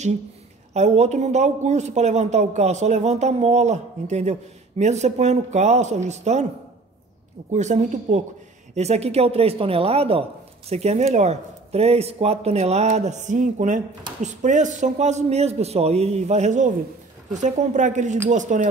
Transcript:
Aí o outro não dá o curso para levantar o carro, só levanta a mola, entendeu? Mesmo você põe no calço, ajustando, o curso é muito pouco. Esse aqui que é o 3 toneladas, ó, esse aqui é melhor. 3, 4 toneladas, 5, né? Os preços são quase os mesmos, pessoal, e vai resolver. Se você comprar aquele de 2 toneladas,